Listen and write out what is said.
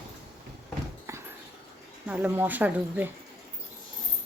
নাহলে মশা ঢুকবে।